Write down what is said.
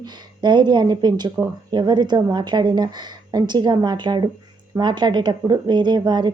ధైర్యాన్ని పెంచుకో. ఎవరితో మాట్లాడినా మంచిగా మాట్లాడు. మాట్లాడేటప్పుడు వేరే వారి.